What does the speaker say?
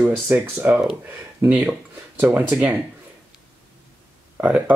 A 6-0 needle. So once again,